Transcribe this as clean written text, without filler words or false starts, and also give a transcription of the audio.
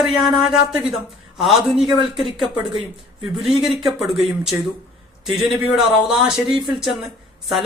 തിരിച്ചറിയാനാകാത്ത വിധം ആധുനികവൽക്കരിക്കപ്പെടുകയും വിപുലീകരിക്കപ്പെടുകയും ചെയ്തു. തിരുനബിയുടെ റൗളാ ഷരീഫിൽ ചെന്ന്.